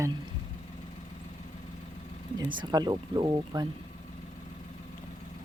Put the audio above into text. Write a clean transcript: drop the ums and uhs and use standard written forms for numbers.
Yan sa kaloob-looban.